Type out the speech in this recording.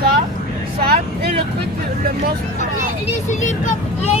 Ça, et le truc, le monstre. Les lollipops, il y a